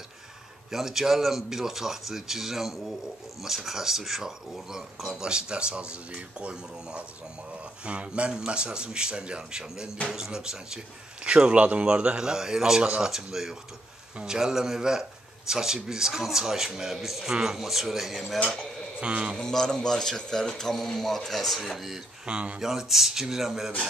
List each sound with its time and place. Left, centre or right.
0.7 s speech: centre
18.9 s speech: right
19.3 s a man's voice: centre
22.2 s speech: right
22.6 s speech: centre